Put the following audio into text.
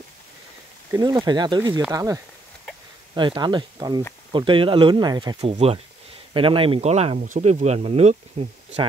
Cái nước nó phải ra tới cái rìa tán này. Đây tán đây, còn cây nó đã lớn này phải phủ vườn. Vậy năm nay mình có làm một số cái vườn mà nước xài.